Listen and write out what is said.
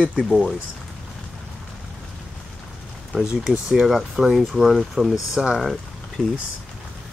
Boyz. As you can see, I got flames running from the side piece.